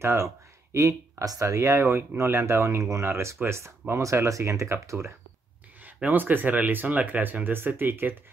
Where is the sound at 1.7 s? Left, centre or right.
Right.